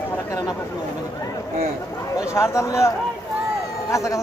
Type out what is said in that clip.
আমরা কেরানা পছন্দ করি। হ্যাঁ। ওই সার জানলে কাঁচা।